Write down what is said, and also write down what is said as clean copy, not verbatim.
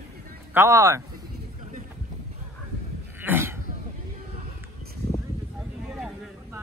Come on.